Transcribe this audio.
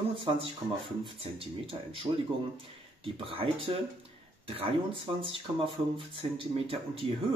25,5 cm, Entschuldigung, die Breite 23,5 cm und die Höhe.